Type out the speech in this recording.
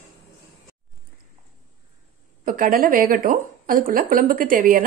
இப்போ கடலை வேகட்டும். அதுக்குள்ளே குழம்புக்கு தேவையான